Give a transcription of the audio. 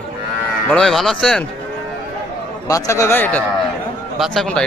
বড় ভাই ভালো আছেন? বাচ্চা কই ভাই এটা? বাচ্চা কোনটা?